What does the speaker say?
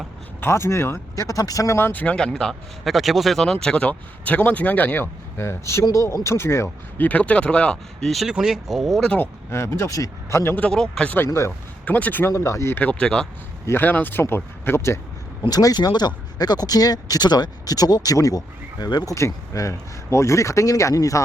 다 중요해요. 깨끗한 피착맥만 중요한 게 아닙니다. 그러니까 개보수에서는 제거죠. 제거만 중요한 게 아니에요. 시공도 엄청 중요해요. 이 배급제가 들어가야 이 실리콘이 오래도록 문제없이 반영구적으로 갈 수가 있는 거예요. 그만큼 중요한 겁니다. 이 배급제가, 이 하얀 스티로폴 배급제 엄청나게 중요한 거죠. 그러니까 코킹의 기초죠. 기초고 기본이고, 외부 코킹, 뭐 유리 각 당기는 게 아닌 이상.